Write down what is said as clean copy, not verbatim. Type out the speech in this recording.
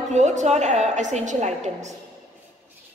Clothes or essential items.